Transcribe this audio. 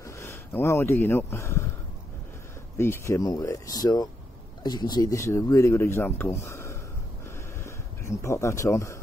And while we're digging up, these came away. So as you can see, this is a really good example. I can pop that on.